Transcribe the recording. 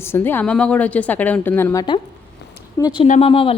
అమ్మమ్మ కూడా వచ్చేసి అక్కడే ఉంటుందన్నమాట. ఇంకా చిన్న మామ వాళ్ళ.